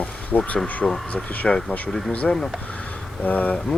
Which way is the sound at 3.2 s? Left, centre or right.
Left.